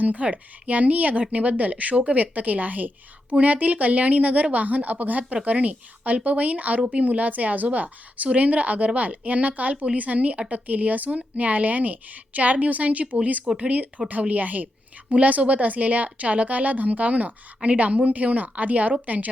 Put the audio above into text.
धनखड यांनी या घटनेबद्दल शोक व्यक्त केला आहे. पुण्यातील कल्याणीनगर वाहन अपघात प्रकरणी अल्पवयीन आरोपी मुलाचे आजोबा सुरेंद्र अगरवाल यांना काल पोलिसांनी अटक केली असून न्यायालयाने 4 दिवसांची पोलीस कोठडी ठोठावली आहे. मुलासोबत असलेल्या चालकाला धमकावणं आणि डांबून ठेवणं आदी आरोप त्यांच्या.